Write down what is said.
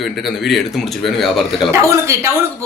அந்த வீடியோ எடுத்து முடிச்சிருவேன்னு வியாபாரத்தை கிளம்பும். டவுனுக்கு.